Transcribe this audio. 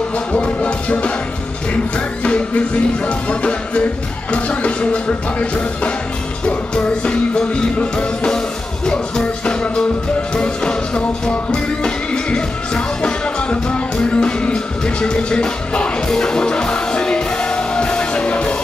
What you like? Infected, disease unprotected. Crush on you so everybody just back. Good versus evil, evil versus worse. Worse versus terrible, versus worse, don't fuck with me. Sound boy, about to fuck with me. Itchy, itchy. Boy, put your hands in the air. Let me see you.